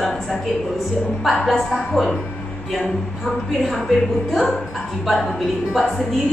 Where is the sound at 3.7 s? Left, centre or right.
Centre.